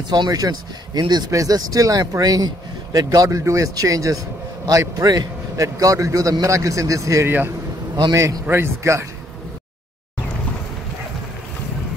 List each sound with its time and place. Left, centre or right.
0.1 s speech: right
1.3 s speech: right
3.3 s speech: right
7.2 s speech: right
7.9 s speech: right
8.5 s speech: right